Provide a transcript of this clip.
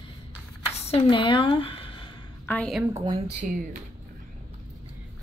So now I am going to